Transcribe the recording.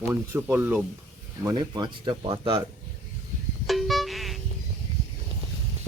পঞ্চপল্লব মানে পাঁচটা পাতার।